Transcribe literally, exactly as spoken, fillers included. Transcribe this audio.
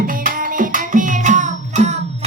நானே நன்னே நாம் நாம்.